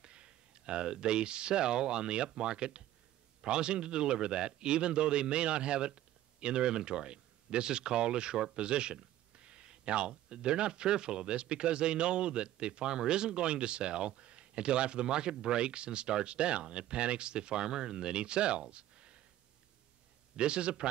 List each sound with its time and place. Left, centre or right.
0.0 s speech: right
20.3 s speech: right